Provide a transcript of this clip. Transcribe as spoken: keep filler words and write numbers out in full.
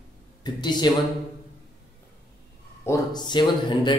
सत्तावन और सात सौ।